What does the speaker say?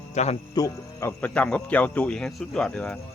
จะหันจุ เอาไปจ้ำกับแจ่วจุอีกแฮงสุดยอดเลยว่ะ